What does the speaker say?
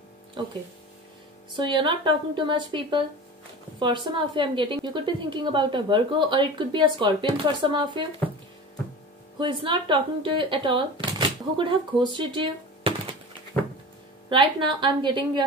Okay, so you're not talking to much people. For some of you, I'm getting you could be thinking about a Virgo, or it could be a Scorpion for some of you, who is not talking to you at all, who could have ghosted you. Right now, I'm getting you.